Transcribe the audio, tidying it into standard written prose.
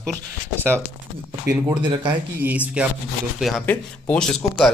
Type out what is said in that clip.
सा pin code दे रखा है कि ये इसके आप दोस्तों यहाँ पे पोस्ट इसको कर।